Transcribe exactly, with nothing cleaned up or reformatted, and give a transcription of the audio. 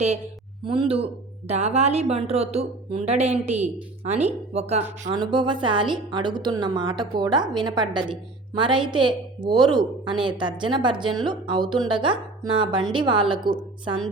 ముందు డావాలి బంట్రోతు వుండడేంటి? అని ఒక అనుభవశాలి అడుగుతున్న మాట కూడా వినపడ్డది. మరయితే ఓరు అనే తర్జన భర్జనలు అవుతుండగా నా బండి వాళ్ళకు.